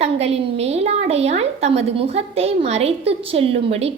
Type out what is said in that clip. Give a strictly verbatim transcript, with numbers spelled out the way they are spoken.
தங்களின் மேலாடையால் தமது முகத்தை மறைத்துச் செல்லும்படி.